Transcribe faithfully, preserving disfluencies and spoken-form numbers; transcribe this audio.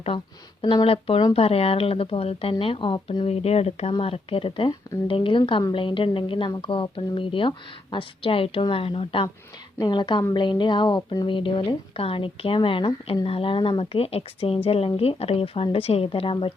കേട്ടോ. അപ്പോൾ നമ്മളെപ്പോഴും പറയാറുള്ളത് പോലെ തന്നെ ഓപ്പൺ വീഡിയോ എടുക്കാൻ മറക്കരുത്. എന്തെങ്കിലും കംപ്ലൈൻറ്റ് ഉണ്ടെങ്കിൽ നമുക്ക് ഓപ്പൺ വീഡിയോ മസ്റ്റായിട്ടും വേണം കേട്ടോ. നിങ്ങൾ കംപ്ലൈൻറ്റ് ആ ഓപ്പൺ വീഡിയോയിൽ കാണിക്കാൻ വേണം, എന്നാലാണ് നമുക്ക് എക്സ്ചേഞ്ച് അല്ലെങ്കിൽ റീഫണ്ട് ചെയ്തു തരാൻ പറ്റുള്ളൂ.